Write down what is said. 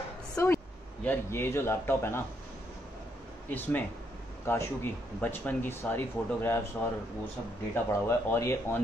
सो यार ये जो लैपटॉप है ना, इसमें काशू की बचपन की सारी फोटोग्राफ्स और वो सब डेटा पड़ा हुआ है और ये ऑन।